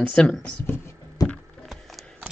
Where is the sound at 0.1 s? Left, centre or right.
Centre.